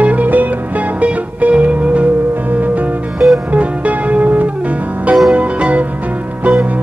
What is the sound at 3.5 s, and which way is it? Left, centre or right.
Music, right.